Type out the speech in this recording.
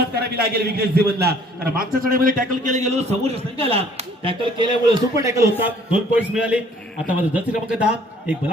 करावी लागेल विघ्नेश जीवनला, कारण मागच्या चढाईमध्ये टॅकल केले गेलो. समोरच्या संघाला टॅकल केल्यामुळे सुपर टॅकल होता, 2 पॉईंट मिळाले. आता माझा जर्सी क्रमांक 10 एक.